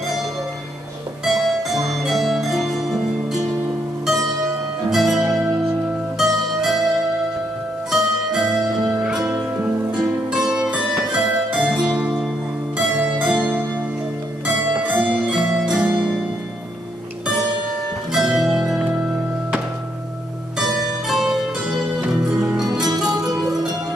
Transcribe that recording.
(no speech)